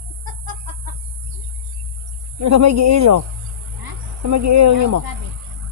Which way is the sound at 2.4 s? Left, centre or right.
Right.